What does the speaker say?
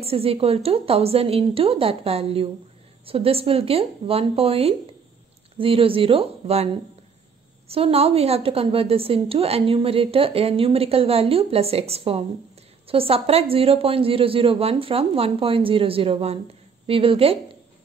X is equal to 1000 into that value. So this will give 1.001. So now we have to convert this into a numerical value plus x form. So subtract 0.001 from 1.001. We will get